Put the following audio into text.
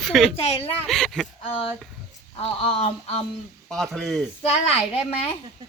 สูใจลาบ ปลาทะเล สาหร่ายได้ไหม